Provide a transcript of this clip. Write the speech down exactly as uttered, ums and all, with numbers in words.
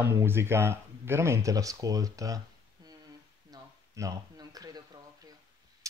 Musica, veramente l'ascolta? Mm, no, No. non credo proprio.